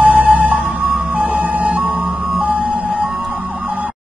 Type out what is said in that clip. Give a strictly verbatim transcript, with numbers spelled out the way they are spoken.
(no speech)